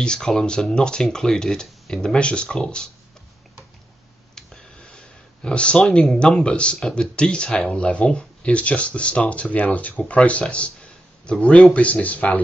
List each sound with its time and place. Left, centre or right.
0.0 s speech: centre
4.7 s a sound: centre
6.1 s speech: centre